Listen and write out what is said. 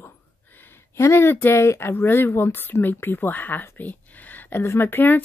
At the end of the day, I really want to make people happy. And if my parents